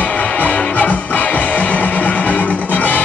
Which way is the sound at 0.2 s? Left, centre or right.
Left.